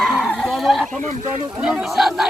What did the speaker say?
Müdahale oldu, tamam, müdahale oldu, tamam. Benim uşaklar.